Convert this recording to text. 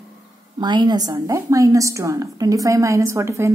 Minus ഉണ്ട്, -2 ആണ്. 25 - 45.